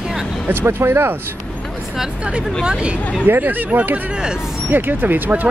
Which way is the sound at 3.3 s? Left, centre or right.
Right.